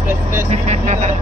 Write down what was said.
Stress.